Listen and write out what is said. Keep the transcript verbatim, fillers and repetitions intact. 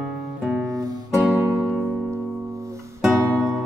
(no speech)